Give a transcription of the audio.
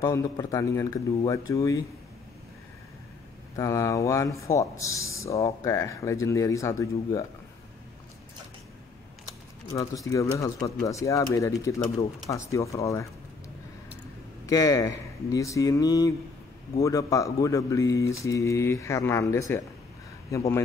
Untuk pertandingan kedua cuy. Kita lawan Fots. Oke, legendary satu juga. 113 114 ya, beda dikit lah bro, pasti overallnya. Oke, di sini gue udah beli si Hernandez ya, yang pemain.